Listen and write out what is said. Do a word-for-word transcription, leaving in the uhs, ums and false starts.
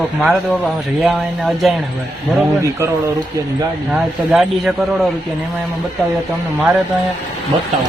મારે તો બાપા રહ્યા એને અજાણ્યા ભાઈ, બરોબર. કરોડો રૂપિયાની ગાડી. હા, તો ગાડી છે કરોડો રૂપિયા, એમાં એમાં બતાવ્યો તમને મારે તો અહીંયા બતાવો.